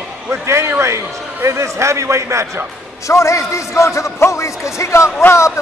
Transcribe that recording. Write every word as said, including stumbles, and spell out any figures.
With Danny Rage in this heavyweight matchup. Sean Hayes needs to go to the police because he got robbed.